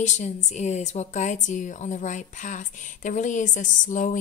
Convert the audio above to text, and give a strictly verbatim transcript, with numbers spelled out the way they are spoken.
Patience is what guides you on the right path. There really is a slowing.